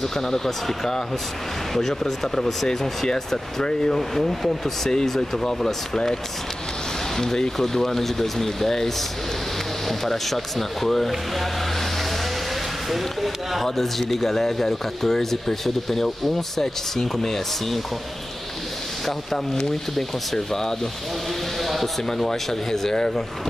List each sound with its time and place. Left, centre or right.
1.7 s speech: centre
7.2 s speech: centre
12.9 s speech: centre
19.0 s speech: centre
22.2 s speech: centre